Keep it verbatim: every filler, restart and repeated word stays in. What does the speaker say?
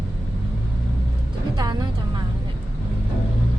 แต่พี่ตาน่าจะมาแหละ